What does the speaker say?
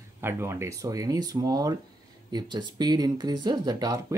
advantage. So any small, if the speed increases, the torque will